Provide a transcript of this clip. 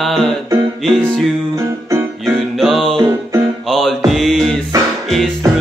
Is you, you know all this is true.